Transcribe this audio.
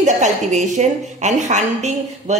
The cultivation and hunting were